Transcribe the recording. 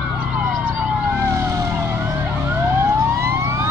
(no speech)